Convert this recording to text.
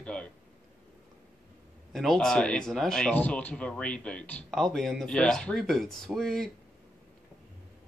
Ago. An old series, and I In a sort of a reboot. I'll be in the first reboot. Sweet.